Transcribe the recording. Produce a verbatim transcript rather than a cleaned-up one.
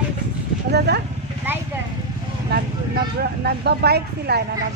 Ano sa? Liger. Nag, nag, nagbabike sila na.